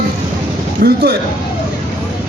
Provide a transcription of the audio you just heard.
मिळतोय.